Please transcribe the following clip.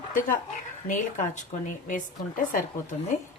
కొద్దిగా నీళ్ళు కాచుకొని వేసుకుంటే సరిపోతుంది.